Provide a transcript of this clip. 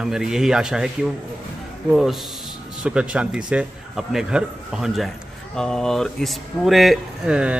मेरी यही आशा है कि वो सुखद शांति से अपने घर पहुंच जाएं। और इस पूरे।